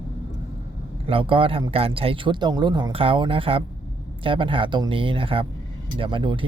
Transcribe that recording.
เราก็ทำการใช้ชุดตรงรุ่นของเขานะครับ แก้ปัญหาตรงนี้นะครับ เดี๋ยวมาดูที่